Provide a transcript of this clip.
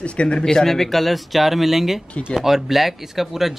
इसके अंदर भी इसमें भी कलर्स 4 मिलेंगे। ठीक है। और ब्लैक इसका पूरा।